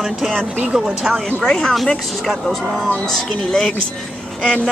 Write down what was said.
And tan Beagle Italian Greyhound mix. She's got those long, skinny legs. And